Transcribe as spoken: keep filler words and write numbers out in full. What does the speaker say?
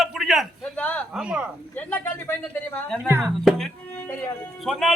பிடிக்காது. சரிதா? ஆமா. என்ன கல்வி பயின்ற தெரியுமா? என்ன சொல்லு. தெரியாது. சொன்னால்.